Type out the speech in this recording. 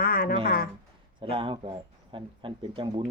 เนาะค่ะ แม่นศาลาเฮาก็คันเป็นจังบุญ